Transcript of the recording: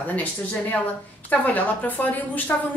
Nesta janela, estava a olhar lá para fora e a luz estava